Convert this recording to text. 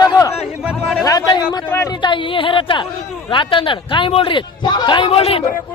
रात हिम्मत वाढरी ता, ये हेरेता। रातंदड़, काई बोलरी, काई बोलरी?